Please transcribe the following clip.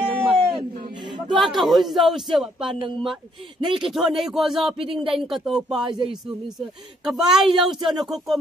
Tua ka hun zosia ua Pa nangmah nei kithuah nei gualzawhpih ding deih in ka Topa Jesu min suang ka vai zosia na khut kawm.